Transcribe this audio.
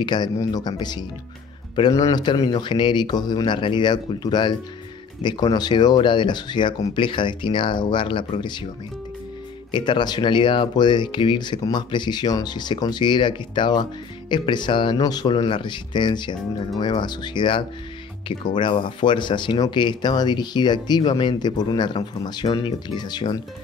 Del mundo campesino, pero no en los términos genéricos de una realidad cultural desconocedora de la sociedad compleja destinada a ahogarla progresivamente. Esta racionalidad puede describirse con más precisión si se considera que estaba expresada no solo en la resistencia de una nueva sociedad que cobraba fuerza, sino que estaba dirigida activamente por una transformación y utilización.